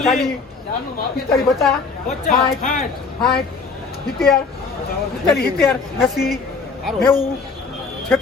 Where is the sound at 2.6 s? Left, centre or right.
Left.